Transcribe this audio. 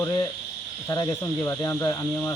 পরে তারা গেছেন গিয়ে বাদে আমি আমার।